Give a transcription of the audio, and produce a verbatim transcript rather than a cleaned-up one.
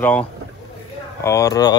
रहा हूँ। और।